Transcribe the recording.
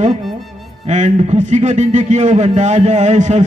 End खुसीको दिन चाहिँ के हो भन्दा आज है सर।